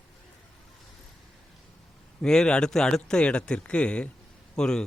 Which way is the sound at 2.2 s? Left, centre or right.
Centre.